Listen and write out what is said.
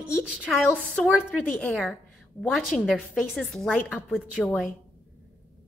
Each child soar through the air, watching their faces light up with joy.